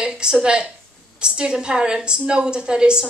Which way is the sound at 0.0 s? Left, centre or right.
Right.